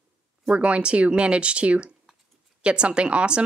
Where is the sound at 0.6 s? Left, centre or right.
Right.